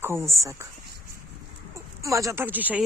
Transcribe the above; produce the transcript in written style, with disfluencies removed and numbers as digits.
Kąsek. Madzia tak dzisiaj.